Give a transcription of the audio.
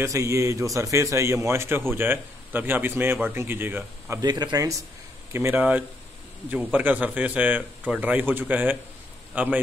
जैसे ये जो सरफेस है ये मॉइस्ट हो जाए तभी आप इसमें वाटरिंग कीजिएगा। आप देख रहे हैं फ्रेंड्स कि मेरा जो ऊपर का सरफेस है थोड़ा ड्राई हो चुका है। अब मैं